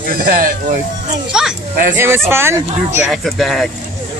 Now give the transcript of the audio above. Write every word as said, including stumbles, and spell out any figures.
That, like, Fun. It was fun? Do back to back.